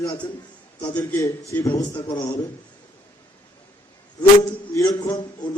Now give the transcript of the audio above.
আছেন তাদেরকে সেই ব্যবস্থা করা হবে। রোগ নিরীক্ষণ ও।